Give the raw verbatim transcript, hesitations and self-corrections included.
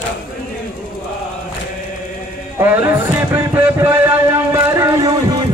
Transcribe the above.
और सिब्त पैगंबर यूं ही।